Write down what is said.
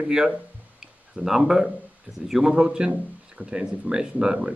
Here has a number, it's a human protein, it contains information that I will